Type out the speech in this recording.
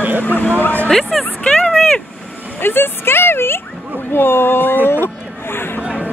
This is scary! Is it scary? Whoa!